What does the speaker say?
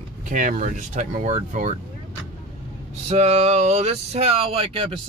Camera, just take my word for it. So this is how I wake up at